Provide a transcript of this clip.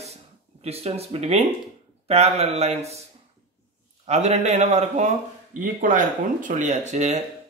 Distance between parallel lines அது ரெண்டும் என்னவா இருக்கும்? ஈக்குவலாக இருக்கும்னு சொல்லியாச்சு.